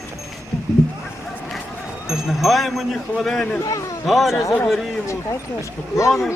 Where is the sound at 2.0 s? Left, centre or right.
Centre.